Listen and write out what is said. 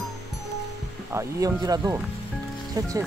이 영지라도 채채.